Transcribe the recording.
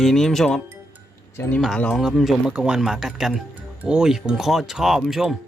นี่คุณผู้ชมครับ เจ้านี้หมาร้องครับคุณผู้ชมเมื่อกลางวันหมากัดกัน โอ้ยผมข้อชอบคุณผู้ชม